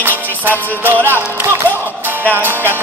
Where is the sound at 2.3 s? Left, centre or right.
Right.